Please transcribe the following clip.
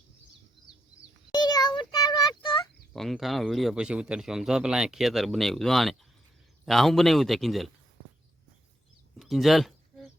પંખાનો video પછી ઉતારશું. આમ જો, પેલા અહીંયા ખેતર બનાવ્યું. જો આણે આ શું બનાવ્યું તે કિંજલ? કિંજલ.